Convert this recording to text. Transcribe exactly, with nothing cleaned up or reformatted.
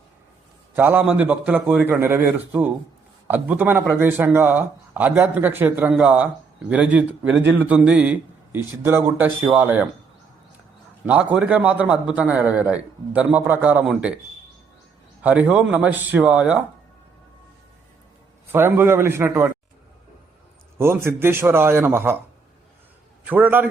చాలామంది భక్తుల కోరికలు నెరవేరుస్తూ అద్భుతమైన ప్రదేశంగా, ఆధ్యాత్మిక క్షేత్రంగా విరజి విరజిల్లుతుంది ఈ సిద్ధులగుట్ట శివాలయం. నా కోరికలు మాత్రం అద్భుతంగా నెరవేరాయి ధర్మ ప్రకారం ఉంటే. హరి ఓం నమ శివాయ. స్వయంభుగా వెలిసినటువంటి ఓం సిద్ధేశ్వరాయ నమః. చూడడానికి.